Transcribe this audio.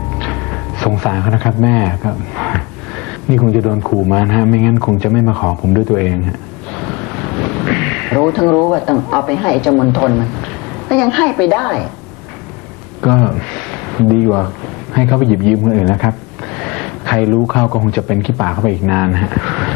สงสารเขานะครับแม่ครับ นี่คงจะโดนขู่มานะฮะ ไม่งั้นคงจะไม่มาขอผมด้วยตัวเองฮะ รู้ทั้งรู้ว่าต้องเอาไปให้ไอ้เจ้ามณฑลมันก็ยังให้ไปได้ ก็ดีกว่าให้เขาไปหยิบยืมคนอื่นนะครับ ใครรู้เข้าก็คงจะเป็นขี้ปากเข้าไปอีกนานฮะ